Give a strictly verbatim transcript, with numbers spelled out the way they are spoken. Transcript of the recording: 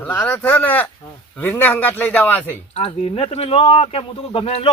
લારે છે ને વીરને હંગાત લઈ જવા છે. આ વીરને તમે લો કે હું તો ગમે લો.